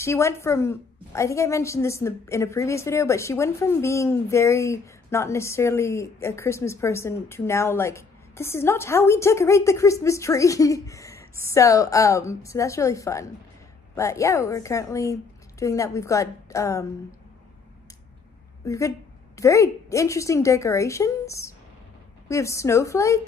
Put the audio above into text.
She went from, I think I mentioned this in a previous video, but she went from being very not necessarily a Christmas person to now like, this is not how we decorate the Christmas tree. So that's really fun. But yeah, we're currently doing that. We've got very interesting decorations. We have snowflakes.